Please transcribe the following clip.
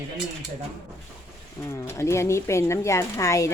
อันนี้เป็นน้ำยาไทย